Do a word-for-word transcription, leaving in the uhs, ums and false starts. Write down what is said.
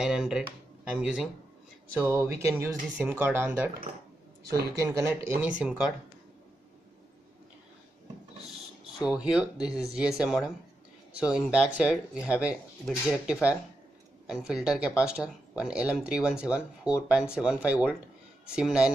Nine hundred I'm using. So we can use the SIM card on that. So you can connect any SIM card. So here this is G S M modem. So in back side we have a bridge rectifier and filter capacitor, one L M three one seven four point seven five volt SIM nine.